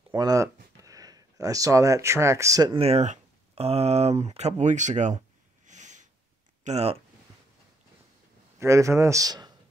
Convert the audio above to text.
Why not? I saw that track sitting there a couple weeks ago. Now, ready for this?